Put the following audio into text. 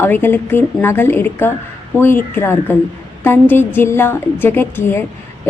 அவைகளுக்கு நகல் எடுக்கப் போயிருக்கிறார்கள். தஞ்சை ஜில்லா கெஜெட்டியர்.